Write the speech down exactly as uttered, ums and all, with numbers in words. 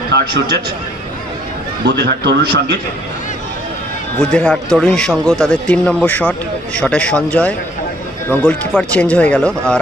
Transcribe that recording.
Third suited বুধেরহাট তরুণ সংঘের। বুধেরহাট তরুণ সংঘ তাদের তিন নম্বর শট, শটের সঞ্জয় এবং গোলকিপার চেঞ্জ হয়ে গেল। আর।